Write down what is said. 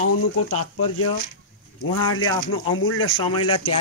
आउनुको तात्पर्य उहाँहरूले आफ्नो अमूल्य समयलाई त्याग।